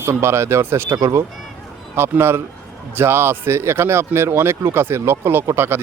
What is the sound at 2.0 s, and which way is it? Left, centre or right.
Speech, right.